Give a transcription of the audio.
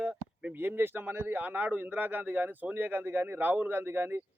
మేము ఏం చేసినాం అనేది ఆనాడు ఇందిరాగాంధీ కానీ, సోనియా గాంధీ కానీ, రాహుల్ గాంధీ కానీ.